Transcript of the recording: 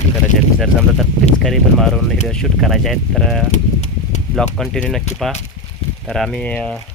करायचे आहेत. जर जमलं तर पिचकारी पण मारून व्हिडिओ शूट करायचे आहेत. तर ब्लॉग कंटिन्यू नक्की पहा. तर आम्ही.